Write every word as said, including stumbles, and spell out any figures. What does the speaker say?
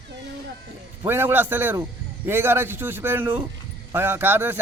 పోయినా కూడా వస్తలేరు. ఏ గారు వచ్చి చూసిపోయిండు, ఆ కార్యదర్శి.